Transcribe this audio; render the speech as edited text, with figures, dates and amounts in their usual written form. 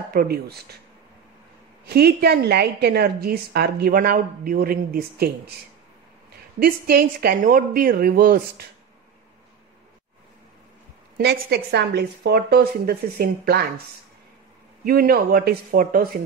Produced. Heat and light energies are given out during this change. This change cannot be reversed. Next example is photosynthesis in plants. You know what is photosynthesis.